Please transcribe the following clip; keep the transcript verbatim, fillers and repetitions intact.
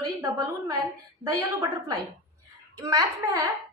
The Balloon Man, The Yellow Butterfly. Math में है।